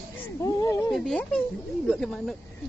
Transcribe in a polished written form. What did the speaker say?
Baby happy. Dua ke manuk.